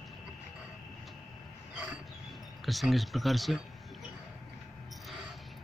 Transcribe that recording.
कसेंगे इस प्रकार से।